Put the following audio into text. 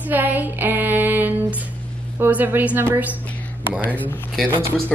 Today, and what was everybody's numbers? Mine, Caitlin's was